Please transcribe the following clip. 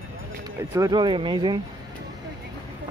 It's literally amazing.